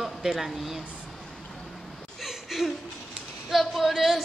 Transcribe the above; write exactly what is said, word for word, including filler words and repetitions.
De la niñez. La pobreza.